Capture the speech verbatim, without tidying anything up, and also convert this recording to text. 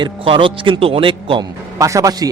এর খরচ কিন্তু অনেক কম। পাশাপাশি।